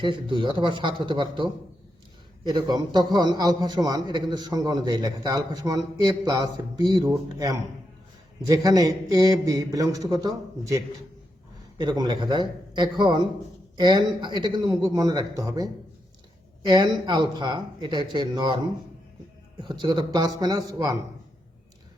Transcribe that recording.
শেষ 2 অথবা 7 হতে পারতো এরকম। তখন আলফা সমান, এটা কিন্তু সংজ্ঞা অনুযায়ী লেখা যায়, আলফা সমান a plus b root m, যেখানে A B belongs to কত? জেড, এরকম লেখা যায়। এখন এন, এটা কিন্তু মনে রাখতে হবে, এন আলফা এটা হচ্ছে নর্ম হচ্ছে কত? Plus minus one.